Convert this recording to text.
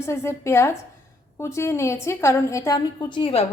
সাইজের পেঁয়াজ কুচিয়ে নিয়েছি, কারণ এটা আমি কুচিয়ে ব্যবহার।